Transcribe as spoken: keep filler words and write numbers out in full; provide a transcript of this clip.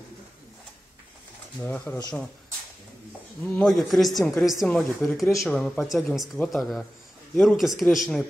Да, хорошо. Ноги крестим, крестим ноги, перекрещиваем и подтягиваем вот так, да. И руки скрещенные.